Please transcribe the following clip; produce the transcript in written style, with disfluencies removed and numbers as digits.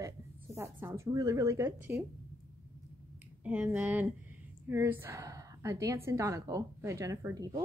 So that sounds really, really good too. And then here's A Dance in Donegal by Jennifer Deeble.